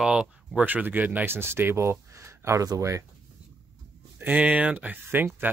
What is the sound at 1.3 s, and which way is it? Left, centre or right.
Speech, right.